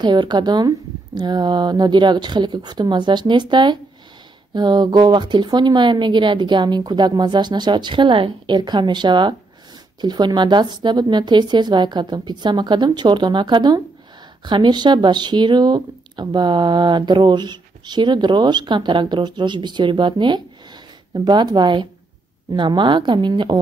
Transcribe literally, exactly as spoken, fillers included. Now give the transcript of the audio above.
Тайёр кардам. Нодира, чӣ хеле ки гуфтум, маззаш нестай. Гоҳ вақт телефони мая мегирад, дига ҳамин кӯдак маззаш нашавад, чӣ хелай эрка мешавад. Телефони ма даст шуда буд, ман тез тез вай кардам, питсама кардам, чор дона кардам. Хамирша ба ширу ба дрожж, ширу дрожж, камтарак дрожж, дрожжи бисёри бад не, баъд вай намак, ҳамин.